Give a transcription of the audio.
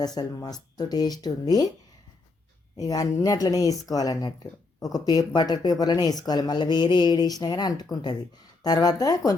అసలు మస్తు టేస్ట్ ఉంది. ఇక అన్నీ అట్లనే వేసుకోవాలన్నట్టు. ఒక బటర్ పేపర్లోనే వేసుకోవాలి, మళ్ళీ వేరే ఏడు వేసినా కానీ అంటుకుంటుంది. తర్వాత కొంచెం.